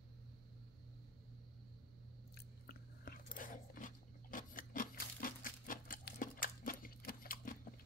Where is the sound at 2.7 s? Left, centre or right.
Left.